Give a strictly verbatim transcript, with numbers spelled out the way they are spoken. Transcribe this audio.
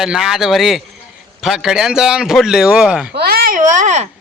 नाद भरी फकड्यांचं रान फोडले हो. होय होय.